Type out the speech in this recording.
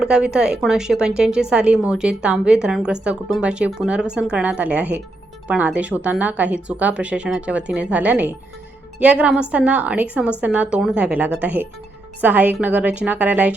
वडगाव इथं 1985 साली मौजे तांबवे धरणग्रस्त कुटुंबाचे पुनर्वसन करण्यात आले आहे. पण आदेश होताना काही चुका प्रशासनाच्या वतीने झाल्याने या ग्रामस्थांना अनेक समस्यांना तोंड द्यावे लागत आहे. सहाय्यक नगर रचना कार्यालयाच्या.